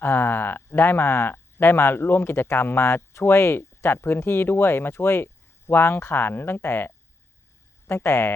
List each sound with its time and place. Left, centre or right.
0.0 s speech: left